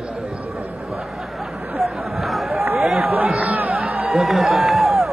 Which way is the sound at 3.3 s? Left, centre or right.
Right.